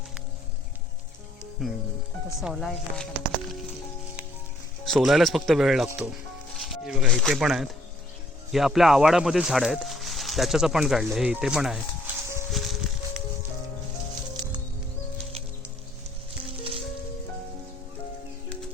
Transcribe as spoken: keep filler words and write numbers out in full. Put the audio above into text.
हम्म. आता सोलायला त्याला फक्त किती? सोलायलाच फक्त वेळ लागतो. हे बघा, इथे पण आहेत. हे आपल्या आवाडामध्ये झाड आहेत, त्याच्याच आपण काढलं. हे इथे पण आहे.